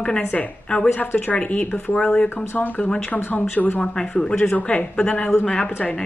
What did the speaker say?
What can I say? I always have to try to eat before Aaliyah comes home because when she comes home, she always wants my food, which is okay. But then I lose my appetite and I